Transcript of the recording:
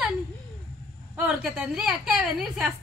Porque tendría que venirse hasta